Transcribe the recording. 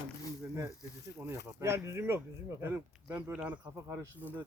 Birbirimize ne dediysek onu yapalım. Yani lüzum yok, lüzum yok. Ben böyle hani kafa karışıklığında.